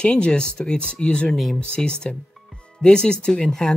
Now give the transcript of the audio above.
Changes to its username system. This is to enhance